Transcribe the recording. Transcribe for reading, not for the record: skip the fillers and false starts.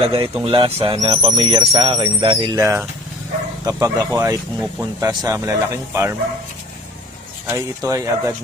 Talaga itong lasa na pamilyar sa akin dahil kapag ako ay pumupunta sa malalaking farm ay ito ay agad.